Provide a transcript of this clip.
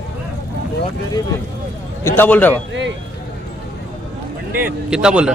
कितना बोल रहा है? कितना बोल रहा है?